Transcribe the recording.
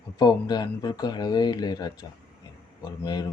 அப்பா, உம்முடைய அன்பிற்கு அளவே இல்லை ராஜா. ஒரு மேலும்.